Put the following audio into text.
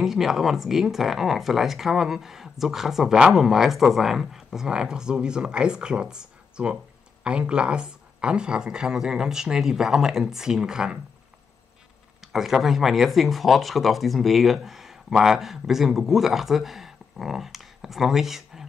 Ich mir auch immer das Gegenteil. Oh, vielleicht kann man so krasser Wärmemeister sein, dass man einfach so wie so ein Eisklotz so ein Glas anfassen kann und dem ganz schnell die Wärme entziehen kann. Also ich glaube, wenn ich meinen jetzigen Fortschritt auf diesem Wege mal ein bisschen begutachte, ist noch nicht